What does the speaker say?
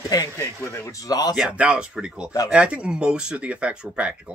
Pancake with it, which is awesome. Yeah, that was pretty cool. And I think most of the effects were practical.